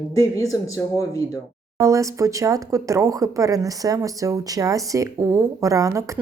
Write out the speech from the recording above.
Девізом цього відео. Але спочатку трохи перенесемося у часі у ранок.